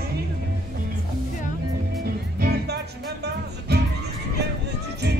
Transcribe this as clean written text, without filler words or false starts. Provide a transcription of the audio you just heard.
Yeah.